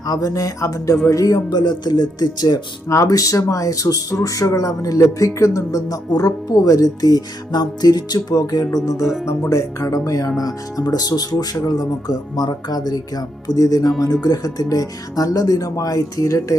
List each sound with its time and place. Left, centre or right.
0.0 s speech: left
2.9 s speech: left
9.2 s speech: left